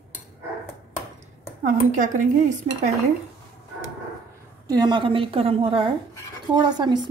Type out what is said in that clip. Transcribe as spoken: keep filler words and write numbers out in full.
अब हम क्या करेंगे, इसमें पहले जो हमारा मिल्क गर्म हो रहा है थोड़ा सा हम इसमें।